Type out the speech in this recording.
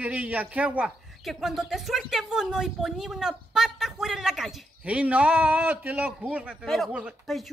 Querida, ¿qué agua? Que cuando te sueltes vos no y poní una pata fuera en la calle. Sí, no, te lo ocurre, te lo ocurre.